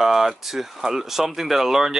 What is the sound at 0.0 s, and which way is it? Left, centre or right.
Speech, centre.